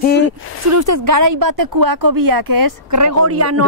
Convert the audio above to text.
Zure ustez garai batekuako biak, ez? Gregorianoak.